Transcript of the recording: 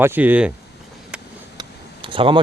맛이 사과 맛.